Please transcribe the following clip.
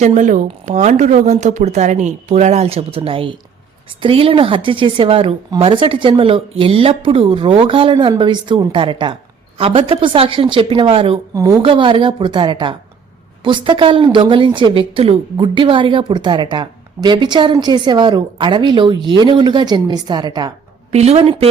జన్మలో పాండురోగంతో పుడతారని పురాణాలు చెబుతున్నాయి. స్త్రీలను హత్య చేసేవారు మరుసటి జన్మలో ఎల్లప్పుడూ రోగాలను అనుభవిస్తూ ఉంటారట. అబద్ధపు సాక్ష్యం చెప్పిన వారు మూగవారుగా పుడతారట. పుస్తకాలను దొంగలించే వ్యక్తులు గుడ్డివారిగా పుడతారట. వ్యభిచారం చేసేవారు అడవిలో ఏనుగులుగా జన్మిస్తారట. పిలువని.